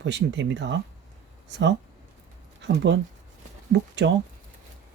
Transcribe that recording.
보시면 됩니다. 그래서 한번 묶죠.